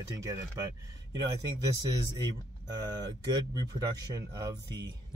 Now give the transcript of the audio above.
I didn't get it, but you know, I think this is a good reproduction of the